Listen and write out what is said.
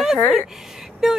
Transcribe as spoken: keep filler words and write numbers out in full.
Hurt? No.